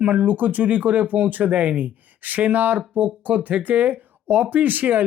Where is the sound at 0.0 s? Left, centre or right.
Right.